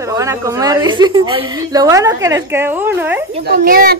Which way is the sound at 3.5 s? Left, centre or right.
Right.